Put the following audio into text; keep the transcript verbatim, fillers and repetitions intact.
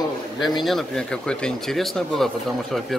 Для меня, например, какое-то интересно было, потому что, во-первых,